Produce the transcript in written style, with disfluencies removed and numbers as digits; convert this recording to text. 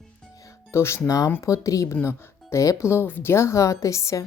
Тож нам потрібно тепло вдягатися.